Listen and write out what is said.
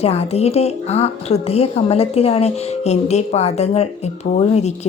രാധയുടെ ആ ഹൃദയ കമലത്തിലാണ് എന്റെ പാദങ്ങൾ എപ്പോഴും ഇരിക്കുന്നത്.